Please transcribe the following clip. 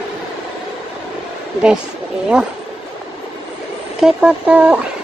ですよ。ってこと。